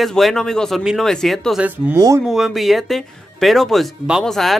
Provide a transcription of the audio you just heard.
Es bueno, amigos, son 1900, es muy muy buen billete. Pero pues vamos a